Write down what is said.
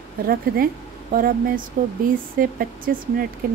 रख दें। और अब मैं इसको 20 से 25 मिनट के।